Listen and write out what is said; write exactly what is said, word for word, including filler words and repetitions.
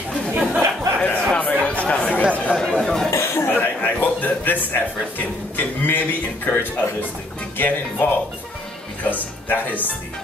It's coming, it's coming, it's coming. But I, I hope that this effort can, can maybe encourage others to, to get involved, because that is the